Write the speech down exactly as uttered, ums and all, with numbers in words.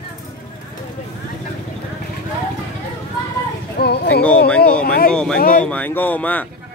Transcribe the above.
Oh, oh, En goma, en goma, en goma, en goma, en goma.